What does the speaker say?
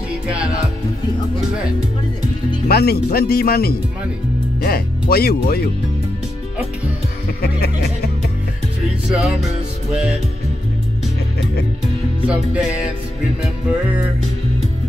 He got a, what is that? What is it? 50? Money, plenty money. Money. Yeah, for you, for you. Okay. Three summers wet. Some dance, remember.